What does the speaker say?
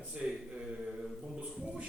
Цей бомбосховище.